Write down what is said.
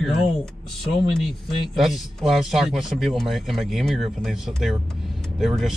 Know so many things. That's well, I was talking with some people in my gaming group, and they said they were just.